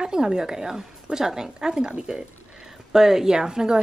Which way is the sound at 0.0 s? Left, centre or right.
Right.